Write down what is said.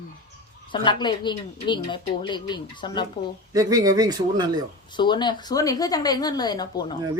สำหรับเลขวิ่งวิ่งไหมปูเลขวิ่งสำหรับปู เลขวิ่งก็วิ่งศูนย์นั่นเร็ว ศูนย์เนี่ยศูนย์นี่คือจังได้เงินเลยเนาะปูเนาะ เออ